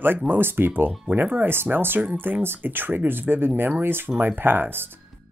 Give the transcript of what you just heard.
Like most people, whenever I smell certain things, it triggers vivid memories from my past.